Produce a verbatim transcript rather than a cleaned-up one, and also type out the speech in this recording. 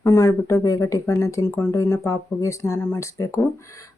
ಮಾಡಿಬಿಟ್ಟು ಬೇಗ ಟಿಫನ್ನ ತಿನ್ಕೊಂಡು ಇನ್ನು ಪಾಪುಗೆ ಸ್ನಾನ ಮಾಡಿಸ್ಬೇಕು.